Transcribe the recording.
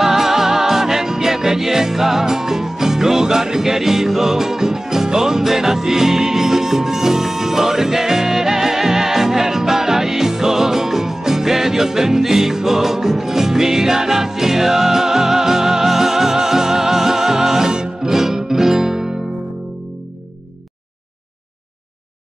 En qué belleza, lugar querido, donde nací, porque eres el paraíso que Dios bendijo, mi gran nación.